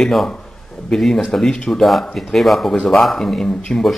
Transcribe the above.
Vedno bili na stališču, da je treba povezovati in čim bolj.